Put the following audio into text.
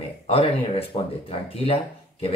Ahora ni responde, tranquila, que.